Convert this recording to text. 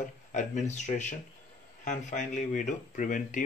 Administration, and finally we do preventive.